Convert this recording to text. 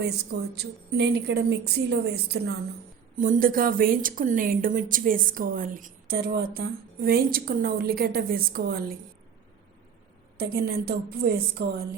వేసుకోవచ్చు. నేను ఇక్కడ మిక్సీలో వేస్తున్నాను. ముందుగా వేయించుకున్న ఎండుమిర్చి వేసుకోవాలి. తర్వాత వేయించుకున్న ఉల్లిగడ్డ వేసుకోవాలి. తగినంత ఉప్పు వేసుకోవాలి.